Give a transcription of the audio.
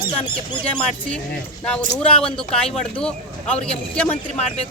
ದೇವಸ್ಥಾನಕ್ಕೆ ಪೂಜೆ ಮಾಡಿಸಿ ನಾವು 101 ಕಾಯಿ ಒಡೆದು ಅವರಿಗೆ ಮುಖ್ಯಮಂತ್ರಿ ಮಾಡಬೇಕು.